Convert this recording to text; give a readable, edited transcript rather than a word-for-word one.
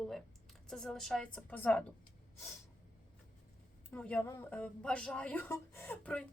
Це залишається позаду. Ну, я вам бажаю пройти.